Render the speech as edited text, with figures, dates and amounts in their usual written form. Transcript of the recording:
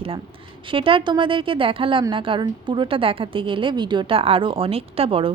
সেটা আর তোমাদেরকে দেখালাম না, কারণ পুরোটা দেখাতে গেলে ভিডিওটা আরও অনেকটা বড়।